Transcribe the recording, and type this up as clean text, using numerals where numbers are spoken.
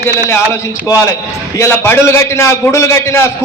ఆలోచించుకోవాలి. ఇలా బడులు కట్టినా, గుడులు కట్టినా,